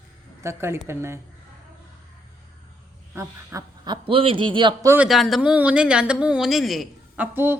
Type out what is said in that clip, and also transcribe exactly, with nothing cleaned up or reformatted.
തക്കാളി പെണ്ണെ. അപ്പു വിധി, അപ്പു വിധ, അന്ത മൂന്നില്ല, അന്ത മൂന്നില്ലേ അപ്പു.